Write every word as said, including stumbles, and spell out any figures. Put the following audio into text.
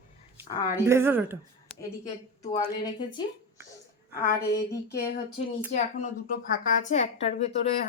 আর blazer ওটা। এদিকে তোয়ালে রেখেছি। আর এদিকে হচ্ছে নিচে এখনো দুটো ফাঁকা আছে, একটার ভেতরে।